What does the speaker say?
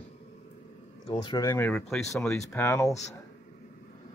Go through everything. We replace some of these panels.